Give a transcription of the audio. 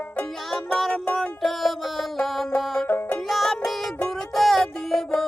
আমার মনটা বালা না, আমি ঘুরতে দিব।